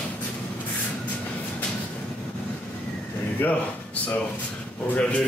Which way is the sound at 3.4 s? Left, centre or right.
Left.